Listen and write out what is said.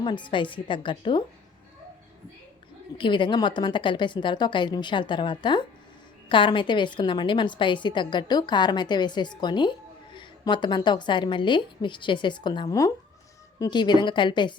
మన స్పైసీ తగ్గట్టు. ఈ విధంగా మొత్తం అంతా కలిపేసిన తర్వాత ఒక 5 నిమిషాల తర్వాత కారం అయితే వేసుకుందామండి. మన స్పైసీ తగ్గట్టు కారం అయితే వేసేసుకొని మొత్తం అంతా ఒకసారి మళ్ళీ మిక్స్ చేసేసుకుందాము. ఇంక ఈ విధంగా కలిపేసి.